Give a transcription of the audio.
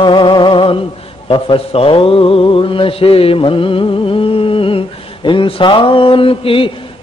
कफस और नशेमन इंसान की।